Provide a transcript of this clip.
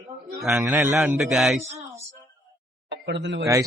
അങ്ങനെ എല്ലാം ഉണ്ട് ഗായ്സ്. ഗായ്സ്.